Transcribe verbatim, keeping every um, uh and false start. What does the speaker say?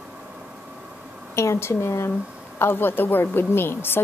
antonym of what the word would mean. So